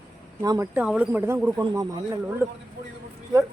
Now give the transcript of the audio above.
நான் மட்டும் அவளுக்கு மட்டும் தான் கொடுக்கணுமாமா? இல்லை லொல்லு.